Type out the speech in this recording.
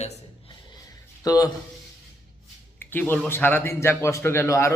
আছে। তো কি বলবো, সারাদিন যা কষ্ট গেল। আরো।